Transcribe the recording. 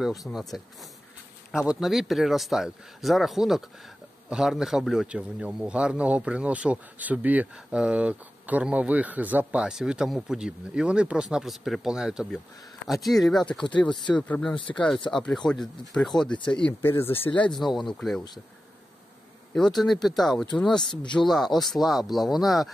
Нуклеуси на цель. А от нові переростають за рахунок гарних обльотів в ньому, гарного приносу собі кормових запасів і тому подібне. І вони просто-напросто переповняють об'єм. А ті ребята, котрі от з цією проблемою стикаються, а приходиться їм перезаселяти знову нуклеуси. І от вони питають, у нас бджола ослабла, вона.